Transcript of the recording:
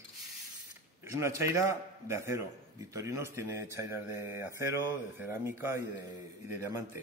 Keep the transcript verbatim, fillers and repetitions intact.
Es una chaira de acero. Victorinox tiene chairas de acero, de cerámica y de, y de diamante.